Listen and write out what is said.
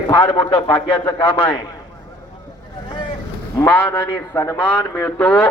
फार मोठं भाग्याचं काम आहे. मान आणि सन्मान मिळतो.